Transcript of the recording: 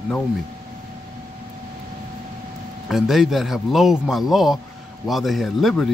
Know me. And they that have loathed my law while they had liberty.